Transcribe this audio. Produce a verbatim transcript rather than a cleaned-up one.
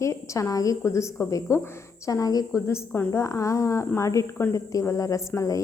ಚೆನ್ನಾಗಿ ಕುದಿಸ್ಕೋಬೇಕು. ಚೆನ್ನಾಗಿ ಕುದಿಸ್ಕೊಂಡು ಆ ಮಾಡಿಟ್ಕೊಂಡಿರ್ತೀವಲ್ಲ ರಸ್ಮಲೈ.